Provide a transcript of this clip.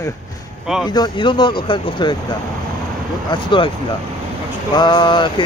이 정도 녹화하겠습니다. 마치도록 하겠습니다. 아, 이렇게.